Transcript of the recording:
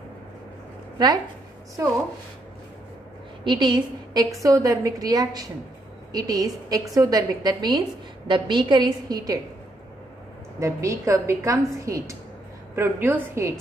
Right? So it is exothermic reaction. It is exothermic. That means the beaker is heated. The beaker becomes heat, produce heat.